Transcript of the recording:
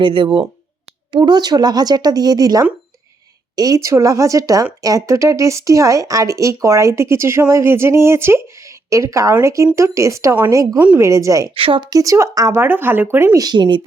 দেব। পুরো ছোলা ভাজাটা দিয়ে দিলাম। এই ছোলা ভাজাটা এতটা টেস্টি হয়, আর এই কড়াইতে কিছু সময় ভেজে নিয়েছি, এর কারণে কিন্তু টেস্টটা অনেক গুণ বেড়ে যায়। সব কিছু আবারও ভালো করে মিশিয়ে নিতে।